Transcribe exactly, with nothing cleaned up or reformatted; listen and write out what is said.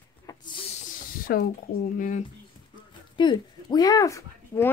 That's so cool, man. Dude, we have one.